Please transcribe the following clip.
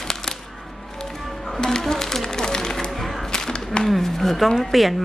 มันก็เคยตกเหมือนกัน หนูต้องเปลี่ยน